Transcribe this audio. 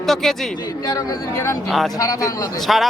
KG. 13 কেজির guarantee. আচ্ছা, সারা বাংলাদেশ। সারা।